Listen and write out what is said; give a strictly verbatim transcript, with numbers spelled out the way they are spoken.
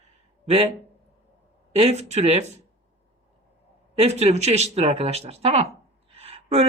Ve f türev f türev üçe eşittir arkadaşlar. Tamam. Böyle.